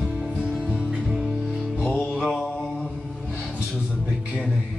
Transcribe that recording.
Hold on to the beginning.